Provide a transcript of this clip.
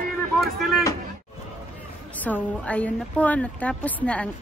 So, ayun na po, natapos na ang